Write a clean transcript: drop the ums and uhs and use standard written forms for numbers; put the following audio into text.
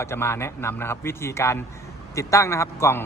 จะมาแนะนำนะครับ วิธีการติดตั้งนะครับกล่อง